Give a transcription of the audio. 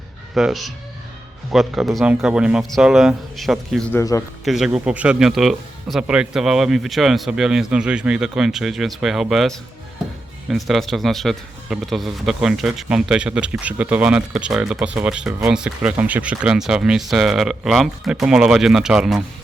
Też wkładka do zamka, bo nie ma wcale. Siatki z zderzak. Kiedyś jak był poprzednio, to zaprojektowałem i wyciąłem sobie, ale nie zdążyliśmy ich dokończyć, więc pojechał bez. Więc teraz czas nadszedł, żeby to dokończyć. Mam tutaj siateczki przygotowane, tylko trzeba je dopasować te wąsy, które tam się przykręca w miejsce lamp. No i pomalować je na czarno.